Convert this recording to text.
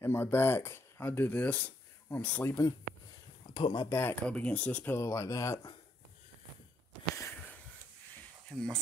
And my back, I do this when I'm sleeping. I put my back up against this pillow like that. And my